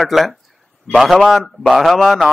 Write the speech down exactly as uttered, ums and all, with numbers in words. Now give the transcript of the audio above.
பகவான் பகவான்.